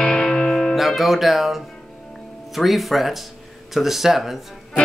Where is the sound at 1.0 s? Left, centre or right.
Centre.